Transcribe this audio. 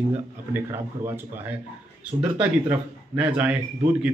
अपने खराब करवा चुका है। सुंदरता की तरफ न जाएं, दूध की।